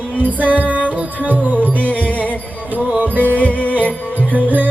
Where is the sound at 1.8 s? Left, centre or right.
Left.